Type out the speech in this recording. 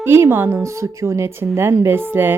İmanın sükunetinden besle.